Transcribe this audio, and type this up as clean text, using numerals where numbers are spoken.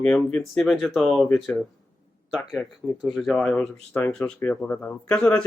Więc nie będzie to, wiecie, tak jak niektórzy działają, że przeczytają książkę i opowiadają. W każdym razie.